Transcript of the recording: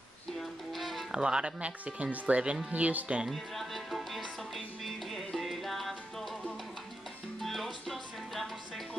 A lot of Mexicans live in Houston.